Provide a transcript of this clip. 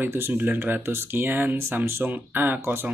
Itu 900 sekian, Samsung A06.